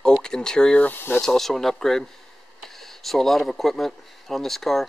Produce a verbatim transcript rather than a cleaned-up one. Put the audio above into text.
Oak interior, that's also an upgrade. So a lot of equipment on this car.